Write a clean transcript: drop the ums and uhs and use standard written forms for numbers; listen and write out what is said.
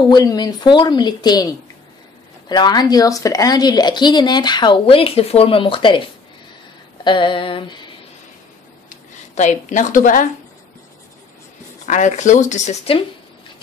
من form للتاني. فلو عندي loss في ال energy اللي أكيد ان هي اتحولت ل form مختلف. طيب، ناخده بقى على closed system.